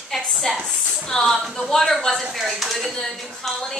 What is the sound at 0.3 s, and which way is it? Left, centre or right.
A woman's voice, centre.